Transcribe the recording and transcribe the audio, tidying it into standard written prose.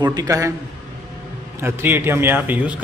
40 का है, 380 हम यहाँ पे यूज़।